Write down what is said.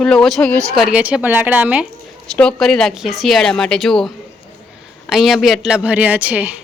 ચૂલો ઓછો યુઝ કરીએ છીએ, પણ લાકડા અમે સ્ટોક કરી રાખીએ શિયાળા માટે. જુઓ, અહીંયા બી એટલા ભર્યા છે.